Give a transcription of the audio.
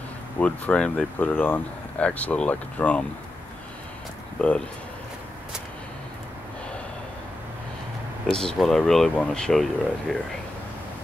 Wood frame they put it on acts a little like a drum, but this is what I really want to show you right here.